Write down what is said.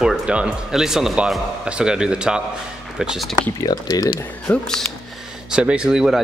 Done, at least on the bottom. I still gotta do the top, but just to keep you updated. Oops. So basically what I